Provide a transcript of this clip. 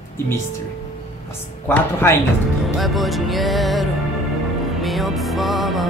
E Mystery. As quatro rainhas do Não é por dinheiro, por mim ou por fama.